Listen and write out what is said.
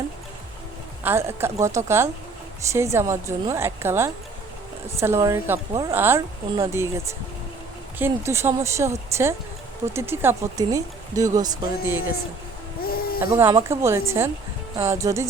আর গতকাল সেই জামার জন্য এক কালার সালোয়ারের কাপড় আর ওড়না দিয়ে গেছে। কিন্তু সমস্যা হচ্ছে প্রতিটি কাপড় তিনি 2 গজ করে দিয়ে গেছেন এবং আমাকে বলেছেন যদি।